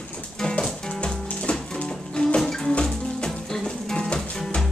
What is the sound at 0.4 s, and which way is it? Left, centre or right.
Music, centre.